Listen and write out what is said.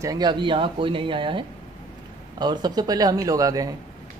चाहेंगे। अभी यहाँ कोई नहीं आया है और सबसे पहले हम ही लोग आ गए हैं।